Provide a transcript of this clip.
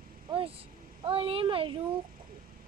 On ima ruku.